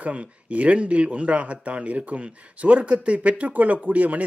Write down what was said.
இரண்டில் ஒன்றாகத்தான் இருக்கும். சுவர்க்கத்தை பெற்றுக்கொள்ளக்கூடிய மனித.